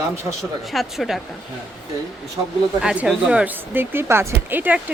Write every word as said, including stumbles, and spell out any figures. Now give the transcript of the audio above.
দাম সাতশো টাকা। সাতশো টাকা। হ্যাঁ, এই সবগুলো। আচ্ছা ভিউয়ার্স, দেখতেই পাচ্ছেন এটা একটা।